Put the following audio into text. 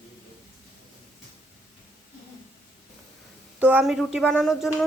তো আমি রুটি বানানোর জন্য